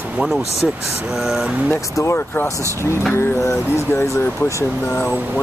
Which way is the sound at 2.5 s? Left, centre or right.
Right.